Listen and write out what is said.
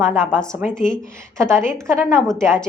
લાંબા સમયથી થતા રેત ખનનના મુદ્દે આજે.